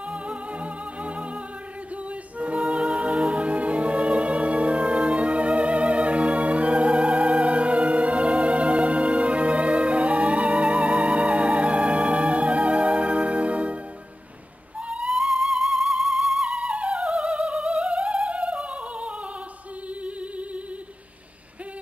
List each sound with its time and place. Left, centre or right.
0.1 s music: right
2.3 s a capella: right
2.7 s music: right
15.0 s music: centre
16.4 s music: right